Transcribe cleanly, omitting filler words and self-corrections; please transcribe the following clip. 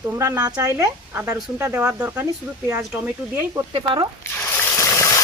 তোমরা না চাইলে আদা রসুনটা দেওয়ার দরকার নেই, শুধু পেঁয়াজ টমেটো দিয়েই করতে পারো।